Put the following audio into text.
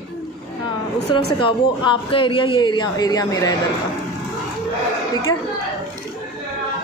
हाँ उस तरफ से कहा, वो आपका एरिया, ये एरिया मेरा इधर का, ठीक है।